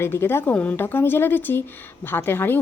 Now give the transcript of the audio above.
এদিকে দেখো উনুনটাকে আমি জ্বেলে দিচ্ছি, ভাতের হাঁড়ি।